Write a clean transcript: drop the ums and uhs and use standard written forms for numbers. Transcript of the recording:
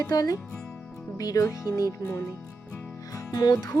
তলে বিরহিণীর মনে। মধুর।